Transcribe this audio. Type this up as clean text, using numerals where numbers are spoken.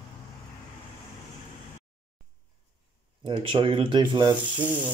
Ja, ik zal jullie het even laten zien.